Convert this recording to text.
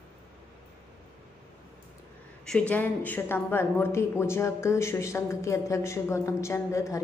श्री जैन श्वेतांबर मूर्ति पूजक श्री संघ के अध्यक्ष गौतम चंद।